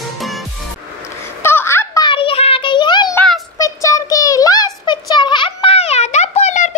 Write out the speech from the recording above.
तो अब बारी आ गई है लास्ट पिक्चर की। लास्ट पिक्चर है माया the polar.